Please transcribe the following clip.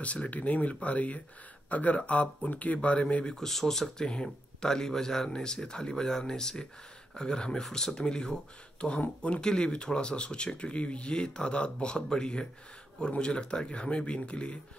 Facility नहीं मिल पा रही है। अगर आप उनके बारे में भी कुछ सोच सकते हैं, ताली बजाने से, थाली बजाने से अगर हमें फुर्सत मिली हो तो हम उनके लिए भी थोड़ा सा सोचें, क्योंकि ये तादाद बहुत बड़ी है और मुझे लगता है कि हमें भी इनके लिए।